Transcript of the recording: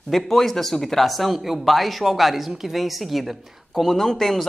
Depois da subtração, eu baixo o algarismo que vem em seguida. Como não temos